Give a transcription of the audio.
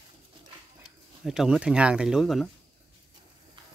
Trồng nó thành hàng thành lối của nó.